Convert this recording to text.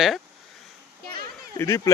ఇది.